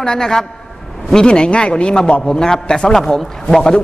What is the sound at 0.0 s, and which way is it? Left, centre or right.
A man's voice, centre.